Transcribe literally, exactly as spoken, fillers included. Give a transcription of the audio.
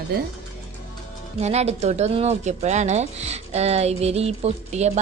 ഞാൻ അടുത്തോട്ടൊന്ന് നോക്കിയപ്പോഴാണ് ഇവർ ഈ പൊട്ടിയ.